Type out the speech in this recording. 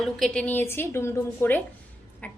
আলু কেটে নিয়েছি ডুমডুম করে। আর